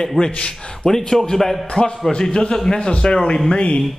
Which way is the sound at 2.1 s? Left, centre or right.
Left.